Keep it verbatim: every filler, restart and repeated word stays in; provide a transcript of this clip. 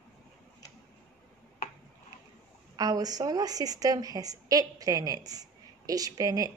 Our solar system has eight planets. Each planet.